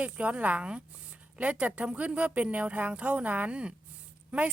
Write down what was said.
ขย้อนหลัง และจัดทำขึ้นเพื่อเป็นแนวทางเท่านั้น ไม่